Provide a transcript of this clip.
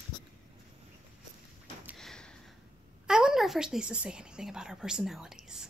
I wonder if our spaces say anything about our personalities.